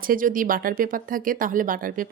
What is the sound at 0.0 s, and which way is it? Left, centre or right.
Speech, right.